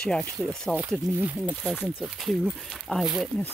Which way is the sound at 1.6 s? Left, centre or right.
Left.